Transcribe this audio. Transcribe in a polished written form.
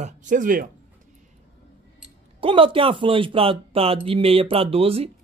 Vocês verem, ó. Como eu tenho a flange de meia para 12,